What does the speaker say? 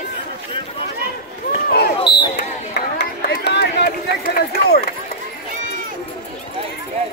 It's all right, guys. The next one is yours.